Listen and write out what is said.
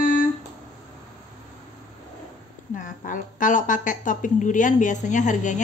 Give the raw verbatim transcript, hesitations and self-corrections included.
Nah, kalau pakai topping durian biasanya harganya